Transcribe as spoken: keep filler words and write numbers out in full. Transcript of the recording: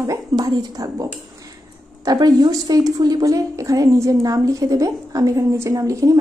বাঁধিয়ে থাকবো। তারপরে ইউর্স ফেইথফুলি বলে এখানে নিজের নাম লিখে দেবে। আমি এখানে নিজের নাম লিখে নিই।